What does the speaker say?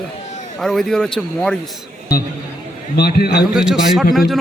আর ওইদিকে রয়েছে মরিস। মাঠের আউটলাইনের বাইরে থাকুন।